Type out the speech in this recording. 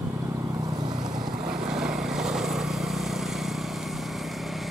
(no speech)